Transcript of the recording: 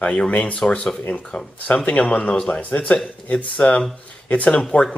Your main source of income, something along those lines. It's an important